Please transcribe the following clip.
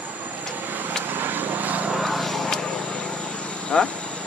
Hah?